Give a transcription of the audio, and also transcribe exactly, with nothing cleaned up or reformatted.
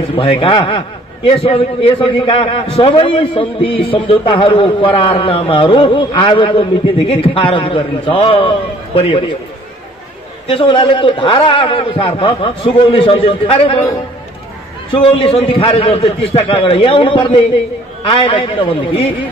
भएका यस यसअघिका सबै सन्धि सम्झौताहरू करारनामाहरू आजको मितिदेखि खारज गरिन्छ भनिएको छ। त्यसो हुनाले त्यो धारा आठ अनुसार त सुगौली सन्धि खारेज भयो। सुगौली सन्धि खारेज गर्दै टिस्टा कहाँबाट यहाँ आउनु पर्ने आएन, किनभनेदेखि।